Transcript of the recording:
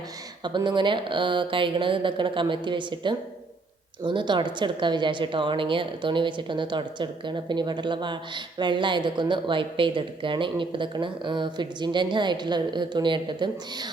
അപ്പം ഇന്നിങ്ങനെ കഴുകണത് ഇതൊക്കെ കമത്തി വെച്ചിട്ട് ഒന്ന് തുടച്ചെടുക്കാൻ വിചാരിച്ചിട്ടോ. ഉണങ്ങിയ തുണി വെച്ചിട്ടൊന്ന് തുടച്ചെടുക്കുകയാണ്. അപ്പം ഇനി ഇവിടെയുള്ള വെള്ളമായതൊക്കെ ഒന്ന് വൈപ്പ് ചെയ്തെടുക്കുകയാണ്. ഇനിയിപ്പോൾ ഇതൊക്കെ ഫ്രിഡ്ജിന്റെ തന്നെയായിട്ടുള്ള തുണി എടുത്തത്.